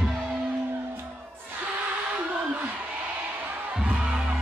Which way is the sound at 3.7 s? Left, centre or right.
Centre.